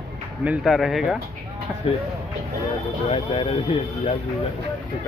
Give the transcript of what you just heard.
मिलता रहेगा।